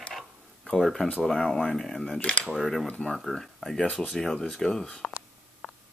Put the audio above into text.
Colored pencil to outline it and then just color it in with marker. I guess we'll see how this goes.